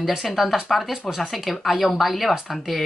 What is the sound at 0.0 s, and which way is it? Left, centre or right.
Speech, centre.